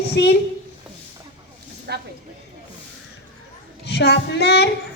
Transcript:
Pencil, sharpener.